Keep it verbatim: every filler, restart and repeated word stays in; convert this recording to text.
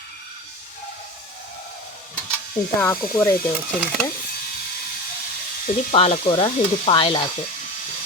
ఇంత ఆకుకూర అయితే వచ్చింది ఫ్రెండ్స్. ఇది పాలకూర, ఇది పాయలాకు.